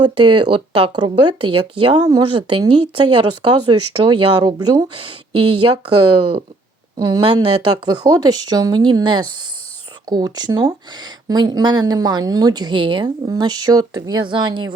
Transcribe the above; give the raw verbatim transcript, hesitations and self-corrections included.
Можете от так робити, як я, можете ні. Це я розказую, що я роблю і як у мене так виходить, що мені не скучно, в мене немає нудьги насчет в'язання.